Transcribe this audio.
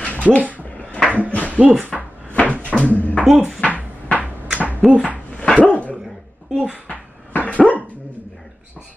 Woof. Woof. Woof. Woof. Woof.